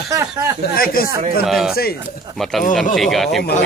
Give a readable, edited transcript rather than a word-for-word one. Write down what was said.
Ay, condensate. Matandang tigatin po.